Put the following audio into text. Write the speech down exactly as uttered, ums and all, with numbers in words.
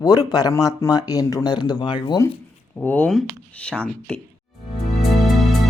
ஒரு பரமாத்மா என்றுணர்ந்து வாழ்வோம். ஓம் சாந்தி.